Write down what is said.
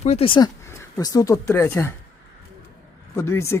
Ось тут от третя. Подивіться,